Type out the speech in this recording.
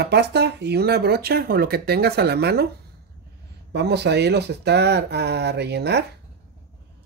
La pasta y una brocha o lo que tengas a la mano. Vamos a irlos a estar a rellenar.